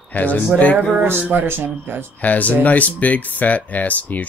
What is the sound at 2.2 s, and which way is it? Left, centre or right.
Speech, left.